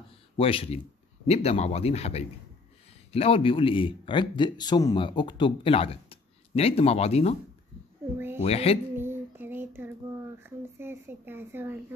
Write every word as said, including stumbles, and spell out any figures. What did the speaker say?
وعشرين. نبدأ مع بعضينا حبايبي. الأول بيقول لي إيه؟ عد ثم اكتب العدد. نعد مع بعضينا. واحد، واحد. اتنين، تلاتة، أربعة، خمسة، ستة، سبعة.